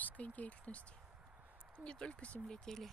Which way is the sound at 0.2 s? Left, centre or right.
Left.